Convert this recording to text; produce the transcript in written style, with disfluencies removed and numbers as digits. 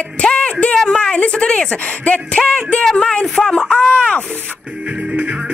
Take their mind, listen to this. They take their mind from off.